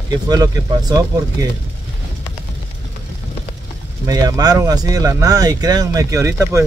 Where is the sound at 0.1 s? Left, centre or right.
Centre.